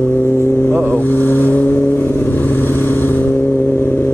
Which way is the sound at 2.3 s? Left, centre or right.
Left.